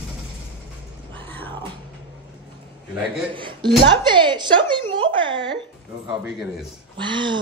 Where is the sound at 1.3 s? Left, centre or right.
Centre.